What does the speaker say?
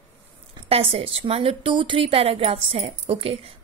Passage मान लो 2-3 paragraphs है, okay.